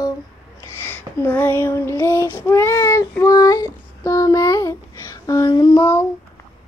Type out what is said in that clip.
My only friend was the man on the moon.